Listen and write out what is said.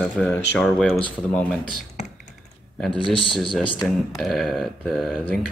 Of shower wheels for the moment, and this is the zinc.